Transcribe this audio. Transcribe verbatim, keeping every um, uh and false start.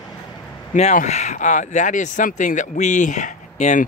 Now, uh, that is something that we in